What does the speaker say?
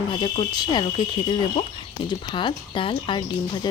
ভাজা করছি আর ওকে খেতে দেবো। এই যে ভাত, ডাল আর ডিম ভাজা।